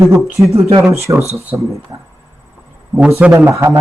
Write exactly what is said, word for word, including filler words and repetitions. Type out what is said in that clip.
애굽 지도자로 세웠었습니다. 모세는 하나.